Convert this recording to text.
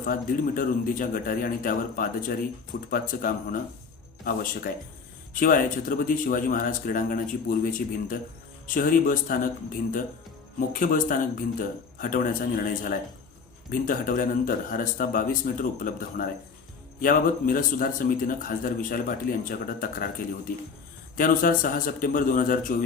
1.5 metre रुंदीच्या गटारी आणि त्यावर पादचारी फुटपाथचं काम होणं आवश्यक आहे. शिवाय छत्रपती शिवाजी महाराज क्रीडांगणाची पूर्वेची भिंत, शहरी बस स्थानक भिंत, मुख्य बस स्थानक भिंत हटवण्याचा निर्णय झाला आहे. भिंत हटवल्यानंतर हा रस्ता 22 मीटर उपलब्ध होणार आहे. याबाबत मिरज सुधार समितीनं खासदार विशाल पाटील यांच्याकडे तक्रार केली होती. त्यानुसार 6 सप्टेंबर 2024.